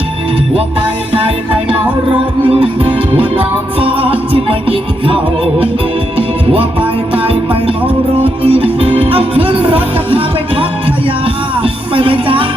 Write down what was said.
ว่าไปไปไปเหมารถ ว่าน้องฟ้าที่ไปกินข้าว ว่าไปไปไปเหมารถ เอาขึ้นรถจะพาไปพัทยา ไปไหมจ๊ะ